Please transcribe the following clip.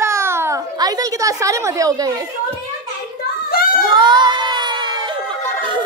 आइजल के तो आज सारे मजे हो गए।